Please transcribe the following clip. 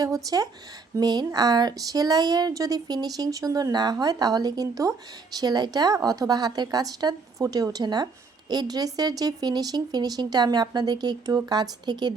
হচ্ছে মেন। আর সেলাইয়ের যদি ফিনিশিং সুন্দর না হয় তাহলে কিন্তু সেলাইটা অথবা হাতের কাজটা ফুটে ওঠে না। এই ড্রেসের যে ফিনিশিংটা আমি আপনাদেরকে একটু কাছ থেকে।